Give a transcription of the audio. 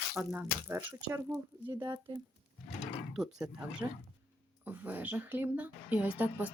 Одна на першу чергу з'їдати. Тут все так же. Вежа хлібна. І ось так.